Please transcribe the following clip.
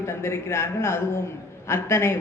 தந்திருக்கிறார்கள். அதுவும் அத்தனை.